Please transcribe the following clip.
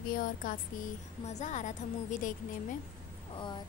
और काफ़ी मज़ा आ रहा था मूवी देखने में। और।